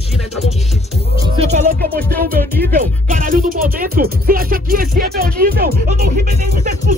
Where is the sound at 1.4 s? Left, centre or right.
Right.